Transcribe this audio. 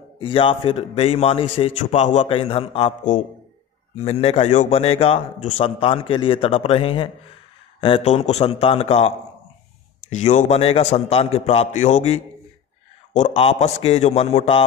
या फिर बेईमानी से छुपा हुआ कहीं धन आपको मिलने का योग बनेगा। जो संतान के लिए तड़प रहे हैं तो उनको संतान का योग बनेगा, संतान की प्राप्ति होगी। और आपस के जो मनमुटाव।